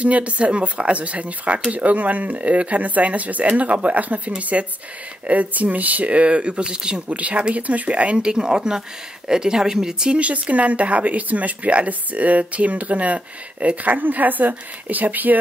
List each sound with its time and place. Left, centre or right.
0.0 s speech: right
10.1 s speech: right